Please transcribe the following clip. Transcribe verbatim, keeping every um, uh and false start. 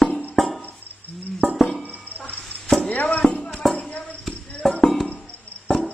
เดี๋ยว